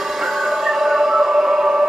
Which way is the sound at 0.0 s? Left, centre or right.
Centre.